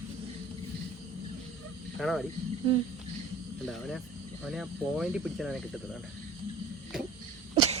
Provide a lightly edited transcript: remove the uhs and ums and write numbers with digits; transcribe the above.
കാണാൻ മതി. കണ്ടോ, അവനെ ആ പോയിന്റ് പിടിച്ചാൽ അവനെ കിട്ടത്തുള്ളൂ. കണ്ടോ?